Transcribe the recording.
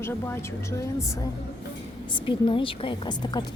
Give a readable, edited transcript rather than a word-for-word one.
Вже бачу джинси, спідничка якась така.